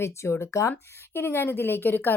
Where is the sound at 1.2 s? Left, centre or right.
Left.